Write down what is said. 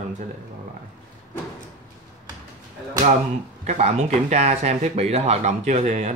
Mình sẽ để vào lại. Rồi các bạn muốn kiểm tra xem thiết bị đã hoạt động chưa thì ở